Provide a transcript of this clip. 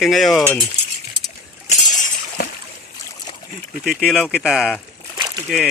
Ngayon, ikikilaw kita. Sige.